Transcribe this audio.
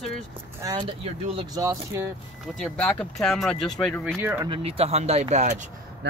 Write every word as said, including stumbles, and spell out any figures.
And your dual exhaust here with your backup camera just right over here underneath the Hyundai badge. Now,